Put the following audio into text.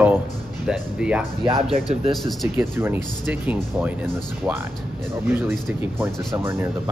So that the object of this is to get through any sticking point in the squat. And usually sticking points are somewhere near the